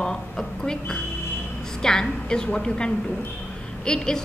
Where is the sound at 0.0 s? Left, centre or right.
Centre.